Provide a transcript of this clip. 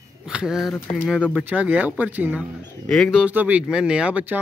खैर फिर तो बच्चा गया ऊपर चीना। एक दोस्तों बीच में नया बच्चा।